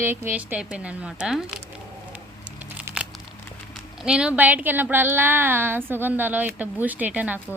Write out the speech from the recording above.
Waste అయిపోయింది అనమాట. నేను బయటకు వెళ్ళినప్పుడల్లా సుగంధాలో ఇట్లా బూస్ట్ వేయటం నాకు.